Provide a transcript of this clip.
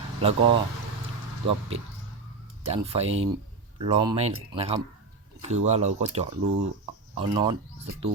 แล้วก็ ตัวปิด จานไฟ ล้อแม่เหล็กนะครับ คือว่าเราก็เจาะรูเอาน็อตสตู